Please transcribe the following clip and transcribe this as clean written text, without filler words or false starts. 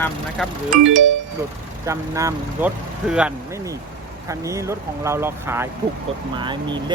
ำนะครับ หรือ หลุดจำนำรถเถื่อนไม่มีคันนี้รถของเราเราขายถูกกฎหมายมีเล